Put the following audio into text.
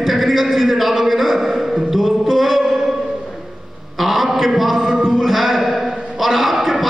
Technical चीजें डालोगे ना दोस्तों, आपके पास जो टूल है और आपके पास।